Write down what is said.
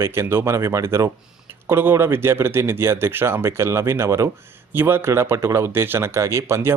ಬೇಕೆಂದು ಮನವಿ ಮಾಡಿದರು. ಕೊಡಗೋಡ ವಿದ್ಯಾಭಿವೃದ್ಧಿ ನಿಧಿಯ ಅಧ್ಯಕ್ಷ ಅಂಬೇಕಲ್ ನವೀನ್ ಅವರು ಯುವ ಕ್ರೀಡಾಪಟುಗಳ ಉತ್ತೇಜನಕ್ಕಾಗಿ ಪಂದ್ಯ.